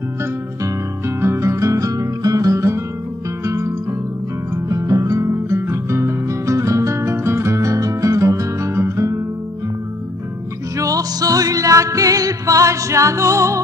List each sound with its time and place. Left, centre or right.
0.2 s music: right
10.8 s music: right